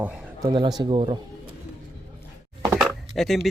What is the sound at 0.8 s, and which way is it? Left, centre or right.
Speech, centre.